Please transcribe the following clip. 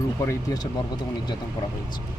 উপরে ইতিহাসের বর্বরতম নির্যাতন করা হয়েছে।